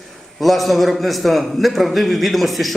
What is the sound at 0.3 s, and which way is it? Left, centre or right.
A man's voice, centre.